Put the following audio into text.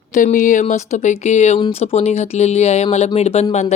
ते मी मस्तपैकी उंच पोनी घातलेली आहे. मला मिडबन बांधायचं.